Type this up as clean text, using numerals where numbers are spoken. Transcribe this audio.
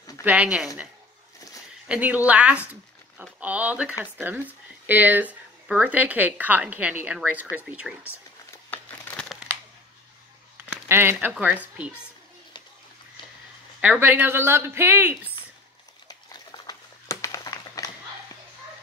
Bangin'. And the last of all the customs is birthday cake, cotton candy, and Rice Krispie treats. And, of course, Peeps. Everybody knows I love the Peeps.